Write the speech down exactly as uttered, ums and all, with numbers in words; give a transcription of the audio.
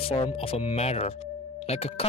Form of a matter, like a